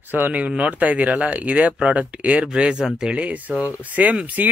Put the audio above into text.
So ನೀವು ನೋಡ್ತಾ ಇದ್ದೀರಲ್ಲ, ಇದೇ product air brace ಅಂತೇಳಿ. So same.